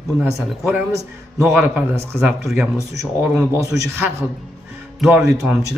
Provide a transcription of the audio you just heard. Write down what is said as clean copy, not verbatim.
Bu narsani ko'ramiz. Nog'ora pardasi qizarib turgan bo'lsa, o'sha og'riqni bosuvchi har xil dorili tomchilar.